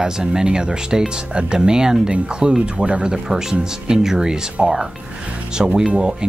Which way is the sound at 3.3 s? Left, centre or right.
Centre.